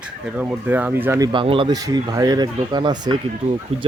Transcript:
এটার মধ্যে আমি জানি বাংলাদেশি ভাইয়ের এক দোকান আছে, কিন্তু খুঁজে।